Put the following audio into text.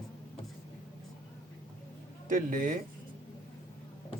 14။